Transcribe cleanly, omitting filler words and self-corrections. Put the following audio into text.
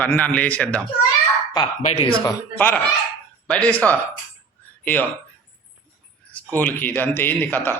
అన్నీ అందులో వేసేద్దాం. పా, బయట తీసుకో, పారా, బయట తీసుకో. ఇయ్యో స్కూల్కి ఇది అంతే. ఏంది కథ?